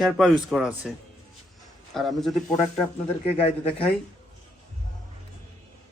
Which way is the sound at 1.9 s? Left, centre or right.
Centre.